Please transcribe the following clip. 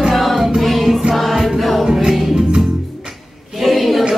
Means by no means. King of the